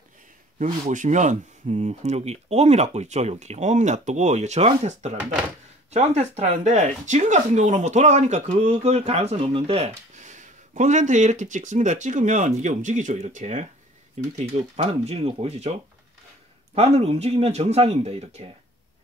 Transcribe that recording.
여기 보시면 여기 옴이라고 있죠. 여기 옴 놔두고 이게 저항 테스트를 합니다. 저항 테스트를 하는데 지금 같은 경우는 뭐 돌아가니까 그걸 가능성은 없는데 콘센트에 이렇게 찍습니다. 찍으면 이게 움직이죠. 이렇게 밑에 이거 바늘 움직이는 거 보이시죠? 바늘 움직이면 정상입니다. 이렇게.